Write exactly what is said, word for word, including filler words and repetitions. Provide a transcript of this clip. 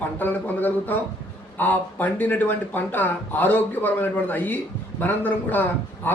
పంటలను పొందగలుగుతాం. ఆ పండినటువంటి పంట ఆరోగ్యపరమైనటువంటిది అయ్యి మనందరం కూడా.